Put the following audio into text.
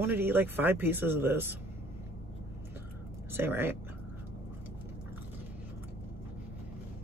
Wanted to eat like 5 pieces of this. This ain't right.